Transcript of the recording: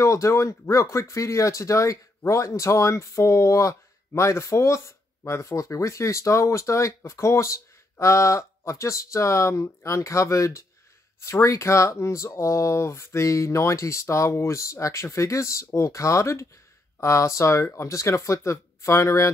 All doing? Real quick video today, right in time for May the 4th. May the 4th be with you, Star Wars Day, of course. I've just uncovered 3 cartons of the 90 Star Wars action figures, all carded. So I'm just going to flip the phone around.